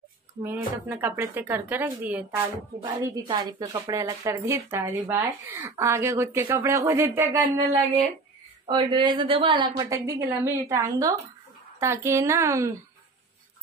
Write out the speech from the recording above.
मैंने तो अपने कपड़े तय करके रख दिए, तालिब की बारी थी, तालिब के कपड़े अलग कर दिए, तालिब आए आगे खुद के कपड़े खुद इतने करने लगे। और ड्रेस देखो अलग पटक दी कि लंबी टांग दो ताकि ना।